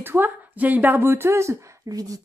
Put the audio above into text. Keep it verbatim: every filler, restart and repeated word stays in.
Toi, vieille barboteuse, lui dit.